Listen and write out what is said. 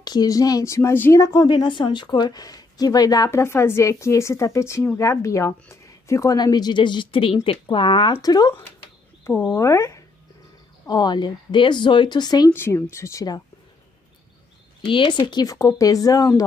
Aqui, gente, imagina a combinação de cor que vai dar pra fazer aqui esse tapetinho Gabi, ó. Ficou na medida de 34 por, olha, 18 centímetros. Deixa eu tirar. E esse aqui ficou pesando,